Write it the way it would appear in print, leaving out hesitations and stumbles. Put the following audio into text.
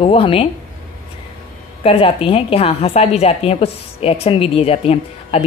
वो हमें कर जाती हैं कि हाँ, हंसा भी जाती हैं, कुछ एक्शन भी दिए जाती हैं। अभी।